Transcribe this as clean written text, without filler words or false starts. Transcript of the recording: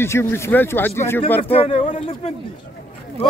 شي المشماش، واحد شي البرقوق. ولا اللفت ما نديش.